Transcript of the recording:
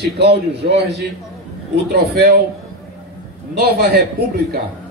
Cláudio Jorge, o troféu Nova República.